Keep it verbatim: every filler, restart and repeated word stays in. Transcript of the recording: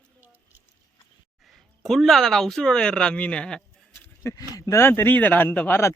கொள்ளாதடா, உசுரோட ஏறுறா மீனை. இந்த தான் தெரியுதடா, இந்த வார.